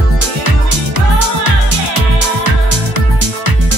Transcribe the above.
Here we go again.